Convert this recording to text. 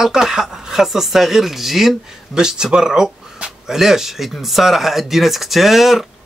الحلقة خصصتها غير الجين باش تبرعوا. علاش؟ حيت الصراحة عندي ناس كتار.